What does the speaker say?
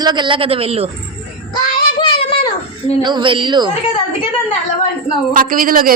వెళ్ళా కదా, వెళ్ళు. నువ్వు వెళ్ళు. అందుకే నన్ను వెళ్ళమంటున్నావు. పక్క వీధిలోకి.